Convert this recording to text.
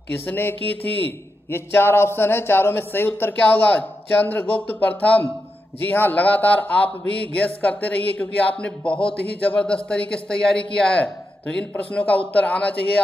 किसने की थी? ये चार ऑप्शन है, चारों में सही उत्तर क्या होगा? चंद्रगुप्त प्रथम। जी हाँ, लगातार आप भी गेस करते रहिए क्योंकि आपने बहुत ही जबरदस्त तरीके से तैयारी किया है, तो इन प्रश्नों का उत्तर आना चाहिए।